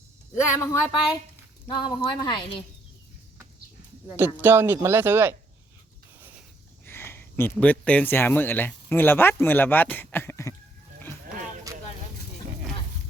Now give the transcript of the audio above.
เอื้อยเอาหมากหอยไป น้องเอาหมากหอยมาให้นี่ เจ้านิดมันแล้วเอ้ย นิดเบิดเติมสิหามื้อแล้ว มื้อละบาท มื้อละบาท